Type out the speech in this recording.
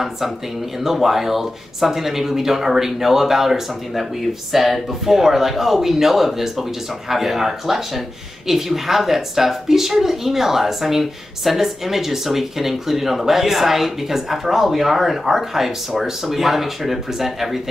Something in the wild, something that maybe we don't already know about or something that we've said before, like, oh, we know of this, but we just don't have it in our collection. If you have that stuff, be sure to email us. I mean, send us images so we can include it on the website, because after all, we are an archive source, so we want to make sure to present everything.